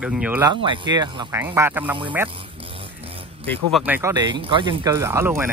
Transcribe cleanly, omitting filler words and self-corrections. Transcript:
Đường nhựa lớn ngoài kia là khoảng 350 m. Thì khu vực này có điện, có dân cư ở luôn rồi nè.